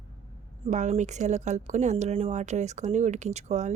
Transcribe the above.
బాగా మిక్సీలో కలుపుకొని అందులోనే వాటర్ వేసుకొని ఉడికించుకోవాలి.